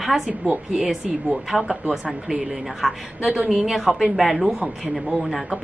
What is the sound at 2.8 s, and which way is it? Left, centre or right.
Speech, centre.